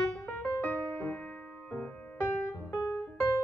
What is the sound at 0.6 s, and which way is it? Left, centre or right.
Music, left.